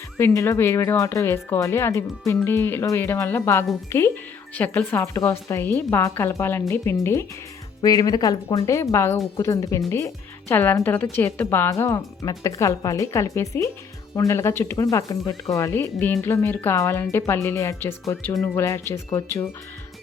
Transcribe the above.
పిండిలో వేడి వేడి వాటర్ వేసుకోవాలి. అది పిండిలో వేయడం వల్ల బాగా ఉక్కి చెక్కలు సాఫ్ట్గా వస్తాయి. బాగా కలపాలండి పిండి. వేడి మీద కలుపుకుంటే బాగా ఉక్కుతుంది పిండి. చల్లారిన తర్వాత చేత్తో బాగా మెత్తగా కలపాలి. కలిపేసి ఉండలుగా చుట్టుకుని పక్కన పెట్టుకోవాలి. దీంట్లో మీరు కావాలంటే పల్లీలు యాడ్ చేసుకోవచ్చు, నువ్వులు యాడ్ చేసుకోవచ్చు.